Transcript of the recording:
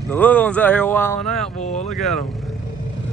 The little ones out here wilding out, boy. Look at them.